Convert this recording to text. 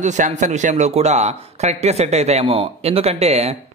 శాంసన్ విషయంలో కూడా కరెక్ట్గా సెట్ అవుతాయేమో. ఎందుకంటే